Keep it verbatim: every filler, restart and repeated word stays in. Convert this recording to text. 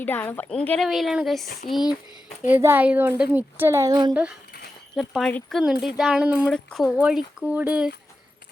വീടാണ്. ഭയങ്കര വെയിലാണ് ഗൈസ്. ഈ ഇതായതുകൊണ്ട്, മിറ്റലായതുകൊണ്ട് നല്ല പഴുക്കുന്നുണ്ട്. ഇതാണ് നമ്മുടെ കോഴിക്കൂട്.